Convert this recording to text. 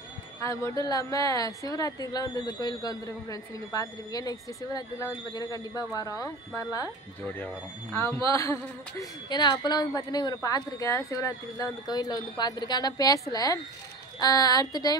அது மட்டும் இல்லாமல் சிவராத்திரிக்கெலாம் வந்து இந்த கோயிலுக்கு வந்துருக்கோம் ஃப்ரெண்ட்ஸ். நீங்கள் பார்த்துருப்பீங்க. நெக்ஸ்ட்டு சிவராத்திரிலாம் வந்து பார்த்தீங்கன்னா கண்டிப்பாக வரலாம், ஜோடியாக வரோம். ஆமாம், ஏன்னா அப்போல்லாம் வந்து பார்த்தீங்கன்னா இவரை பார்த்துருக்கேன். சிவராத்திரிலாம் வந்து கோயிலில் வந்து பார்த்துருக்கேன். ஆனால் பேசலை. அடுத்த டைம்.